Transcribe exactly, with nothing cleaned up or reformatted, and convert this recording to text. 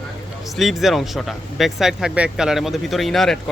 স্লিভসের অংশটা, back side থাকবে এক কালারের মধ্যে, ভিতরে ইনার অ্যাড।